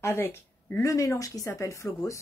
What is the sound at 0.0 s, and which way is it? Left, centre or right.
Speech, left.